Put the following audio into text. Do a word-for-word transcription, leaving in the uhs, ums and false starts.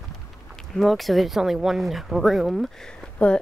From the looks of it, it's only one room, but.